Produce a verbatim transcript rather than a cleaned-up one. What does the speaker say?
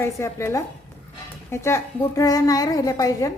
करायचे आपल्याला. ह्याच्या गुठळ्या नाही राहिल्या पाहिजे.